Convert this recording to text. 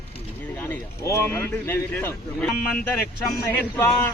ఓం అంతరిక్షం మహిత్వా.